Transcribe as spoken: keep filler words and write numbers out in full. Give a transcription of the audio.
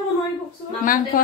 মাংস।